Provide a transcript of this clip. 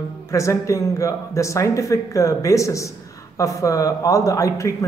Presenting the scientific basis of all the eye treatment.